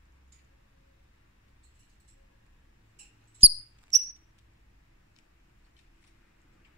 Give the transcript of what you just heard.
(no speech)